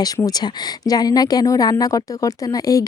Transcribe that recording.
Gas মুছা। জানি না কেন রান্না করতে করতে না এই।